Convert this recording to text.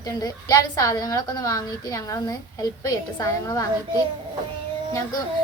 എല്ലാവരും സാധനങ്ങളൊക്കെ ഒന്ന് വാങ്ങിയിട്ട് ഞങ്ങളൊന്ന് ഹെൽപ്പ് ചെയ്യട്ടെ. സാധനങ്ങൾ വാങ്ങിയിട്ട് ഞങ്ങൾക്ക്.